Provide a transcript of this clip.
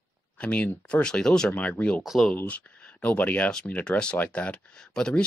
I mean, firstly, those are my real clothes. Nobody asked me to dress like that. But the reason